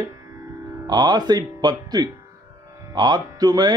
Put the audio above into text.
ஆசை 10 ஆத்தும.